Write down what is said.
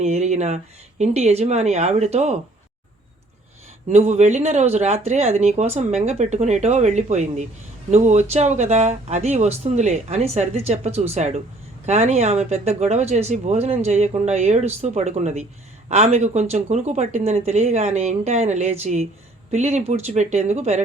ఎరిగిన ఇంటి యజమాని ఆవిడతో, నువ్వు వెళ్ళిన రోజు రాత్రే అది నీకోసం బెంగ పెట్టుకుని ఎటో వెళ్ళిపోయింది. నువ్వు వచ్చావు కదా, అది వస్తుందిలే అని సర్ది చెప్ప చూశాడు. కానీ ఆమె పెద్ద గొడవ చేసి భోజనం చేయకుండా ఏడుస్తూ పడుకున్నది. ఆమెకు కొంచెం కునుకు పట్టిందని తెలియగానే ఇంటాయన లేచి పిల్లిని పూడ్చిపెట్టేందుకు.